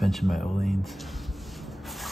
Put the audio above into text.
Suspension by Öhlins.